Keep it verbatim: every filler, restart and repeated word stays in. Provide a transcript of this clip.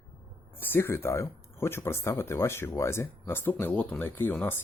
Всіх вітаю! Хочу представити вашій увазі наступний лот, на який у нас.